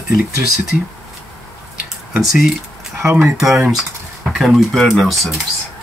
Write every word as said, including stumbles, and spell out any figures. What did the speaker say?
Electricity and see how many times can we burn ourselves.